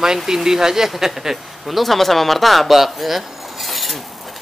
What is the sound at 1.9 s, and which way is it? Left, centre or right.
Speech, centre.